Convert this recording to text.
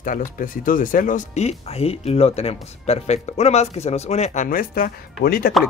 Están los pecitos de celos y ahí lo tenemos. Perfecto. Uno más que se nos une a nuestra bonita colección.